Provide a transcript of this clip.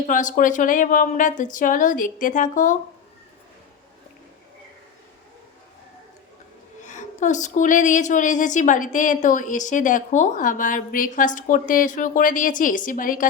Cross করে চলে যাবো আমরা। তো চলো দেখতে থাকো। তো স্কুলে দিয়ে চলে এসেছি বাড়িতে। তো এসে দেখো আবার ব্রেকফাস্ট করতে শুরু করে দিয়েছি। এসে বাড়ির কাজ।